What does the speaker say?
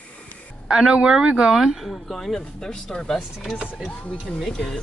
I know, where are we going? We're going to the thrift store, besties, if we can make it.